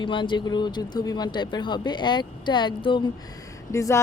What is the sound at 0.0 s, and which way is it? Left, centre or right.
Speech, left.